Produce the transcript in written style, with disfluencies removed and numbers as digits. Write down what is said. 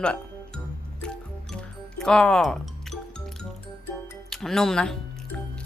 ด้วย ก็ นุ่มนะ